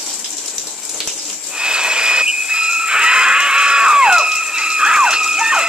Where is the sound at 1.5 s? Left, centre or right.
Right.